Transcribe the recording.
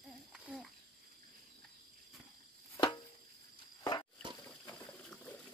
(no speech)